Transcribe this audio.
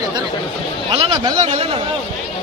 Mallanna, మెల్ల మెల్ల.